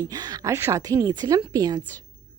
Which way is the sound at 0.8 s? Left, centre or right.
Right.